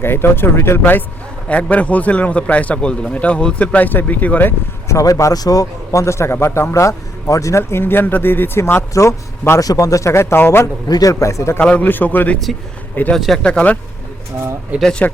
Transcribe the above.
এটা হচ্ছে retail price, একবারে হোলসেলের মতো প্রাইসটা বলে দিলাম। এটা হোলসেল প্রাইসটা বিক্রি করে সবাই 1250 টাকা, বাট আমরা অরিজিনাল ইন্ডিয়ানটা দিয়ে দিচ্ছি মাত্র 1250 টাকায়, তাও আবার রিটেল প্রাইস। এটা কালারগুলি শো করে দিচ্ছি। এটা হচ্ছে একটা কালার, এটা হচ্ছে।